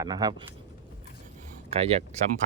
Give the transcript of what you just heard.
นะครับ ใครอยากสัมผัส